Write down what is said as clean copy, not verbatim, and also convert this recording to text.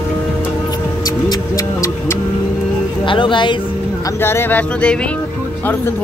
Hello guys, हम जा रहे हैं वैष्णो देवी और उससे।